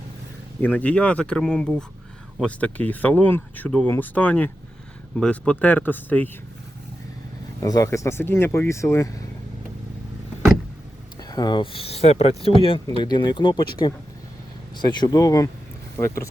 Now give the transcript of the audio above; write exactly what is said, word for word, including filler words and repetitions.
Іноді я за кермом був. Ось такий салон в чудовому стані, без потертостей. Захист на сидіння повісили. Е, Все працює до єдиної кнопочки. Все чудово.